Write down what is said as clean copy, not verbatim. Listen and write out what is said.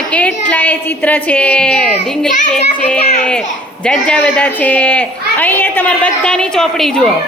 કેટલાય ચિત્ર છે, ઢીંગલી બેન છે, જાજા બધા છે. અહીંયા તમારે બધાની ચોપડી જુઓ.